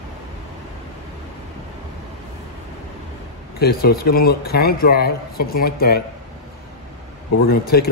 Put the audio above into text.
Okay, so it's gonna look kind of dry, something like that. But we're gonna take it